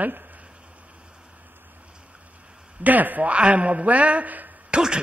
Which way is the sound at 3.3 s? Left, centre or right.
Right.